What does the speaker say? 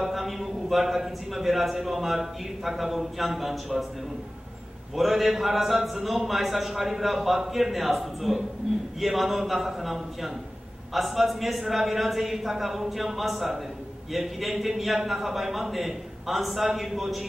Պատգամի մը ու վարքագիծի մը վերածելու համար իր թագաւորութեան կանչուածներուն։ Որովհետեւ հարազատ ծնող մը այս աշխարհի վրայ պատկերն է Աստուծոյ եւ անոր նախախնամութեան։ Աստուած մեզ հրաւիրած է իր թագաւորութեան մաս առնելու, եւ գիտենք, թէ միակ նախապայմանն է անսալ իր կոչին։